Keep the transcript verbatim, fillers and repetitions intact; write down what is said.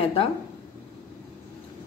मैदा।